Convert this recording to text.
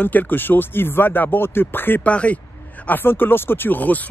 Quelque chose, il va d'abord te préparer afin que lorsque tu reçois